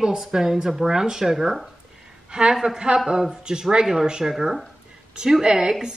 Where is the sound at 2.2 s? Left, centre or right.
Right.